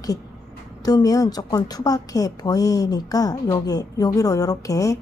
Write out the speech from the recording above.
이렇게 뜨면 조금 투박해 보이니까 여기로 이렇게.